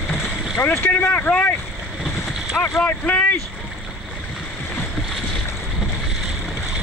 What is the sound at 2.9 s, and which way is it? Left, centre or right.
Speech, left.